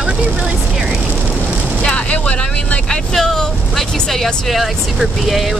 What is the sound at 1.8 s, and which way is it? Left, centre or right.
Vehicle, left.